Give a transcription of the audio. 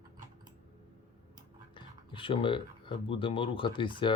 Якщо ми будемо рухатися.